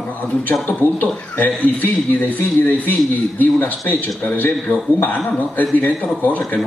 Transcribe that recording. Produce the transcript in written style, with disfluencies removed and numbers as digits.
Ad un certo punto i figli dei figli dei figli di una specie, per esempio umana, no? Diventano cose che